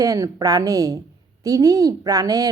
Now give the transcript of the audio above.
প্রাণে, তিনিই প্রাণের।